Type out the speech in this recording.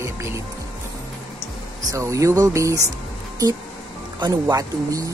So you will base it on what we